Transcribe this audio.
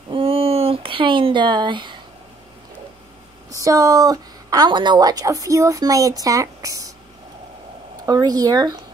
Kinda. So, I want to watch a few of my attacks over here.